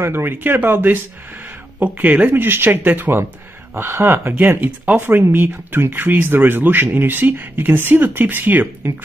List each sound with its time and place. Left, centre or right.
0.0 s speech: right